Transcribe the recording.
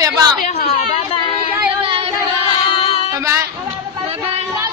别棒，特别好，拜拜，拜拜，拜拜，拜拜。拜拜。